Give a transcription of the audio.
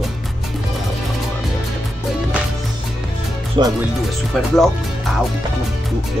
Mamma mia, che bella. So I will do a super vlog how to do the